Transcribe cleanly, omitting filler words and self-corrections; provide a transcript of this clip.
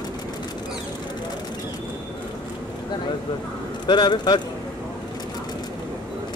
बस बस सर, यहाँ पे हर्ष।